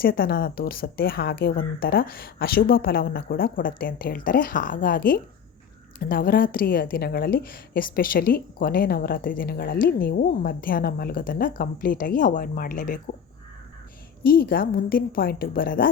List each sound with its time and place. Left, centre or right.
0.0 s a woman's voice: left
14.3 s a woman's voice: left